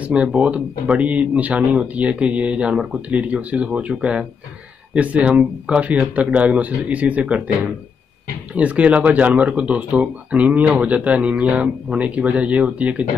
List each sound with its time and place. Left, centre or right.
0.0 s speech: centre
8.5 s speech: right